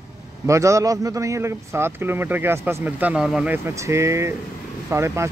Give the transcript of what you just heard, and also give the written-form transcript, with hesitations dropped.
बहुत ज़्यादा लॉस में तो नहीं है, लेकिन 7 किलोमीटर के आसपास मिलता नॉर्मल में, इसमें 6, 5.5।